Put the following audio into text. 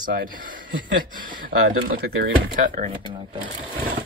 Side. Didn't look like they were even cut or anything like that.